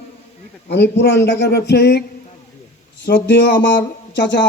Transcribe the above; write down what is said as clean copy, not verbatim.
আমি পুরান ঢাকার ব্যবসায়িক, শ্রদ্ধেয় আমার চাচা।